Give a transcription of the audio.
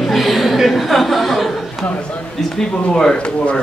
These people who are.